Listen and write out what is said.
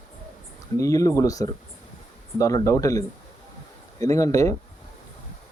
నీ ఇల్లు కూలుస్తారు, దాంట్లో డౌటే లేదు. ఎందుకంటే.